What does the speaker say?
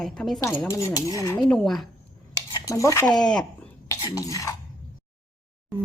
ถ้าไม่ใส่แล้วมันเหมือนมันไม่นัว มันบ่แซ่บ